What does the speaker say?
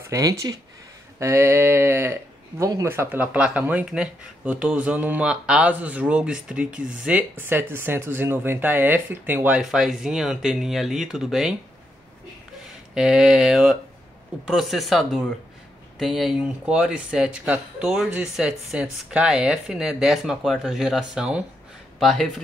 Frente. Vamos começar pela placa-mãe, né? Eu tô usando uma Asus ROG Strix Z790F, tem Wi-Fizinha, anteninha ali, tudo bem. O processador tem aí um Core i7 14700KF, né? 14ª geração, para